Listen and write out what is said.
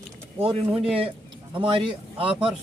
और इन्होंने हमारी ऑफर।